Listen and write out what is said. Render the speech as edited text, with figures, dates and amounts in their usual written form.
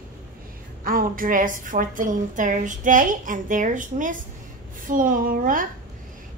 All dressed for Theme Thursday, and there's Miss Flora.